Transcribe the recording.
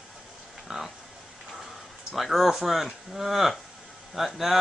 Oh. It's my girlfriend. Not now.